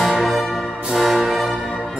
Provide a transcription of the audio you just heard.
(no speech)